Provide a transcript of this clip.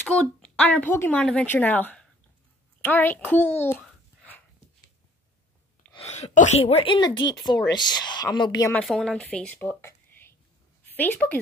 Go on our Pokemon adventure now. Alright, cool. Okay, we're in the deep forest. I'm gonna be on my phone on Facebook. Facebook is